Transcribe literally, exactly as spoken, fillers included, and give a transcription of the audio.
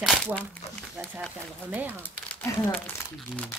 Faire quoi? Bah, ça va faire grand-mère.